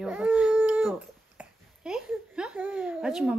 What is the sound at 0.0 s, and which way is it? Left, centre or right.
Baby cry, centre.